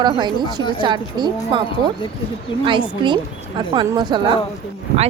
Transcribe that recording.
করা হয়নি। ছিল চাটনি, পাঁপড়, আইসক্রিম আর পান মশলা।